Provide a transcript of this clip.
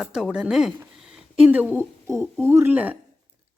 பார்த்த உடனே இந்த ஊரில்.